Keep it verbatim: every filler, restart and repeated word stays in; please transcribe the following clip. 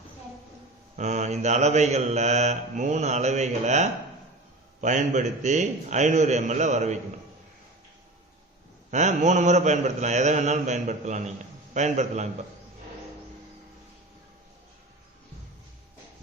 இந்த அளவைகளில் மூணு அளவைகளை பயன்படுத்தி ஐநூறு எம்எல்ல வர வைக்கணும். ஆ மூணு முறை பயன்படுத்தலாம், எதை வேணாலும் பயன்படுத்தலாம். நீங்கள் பயன்படுத்தலாம். இப்போ.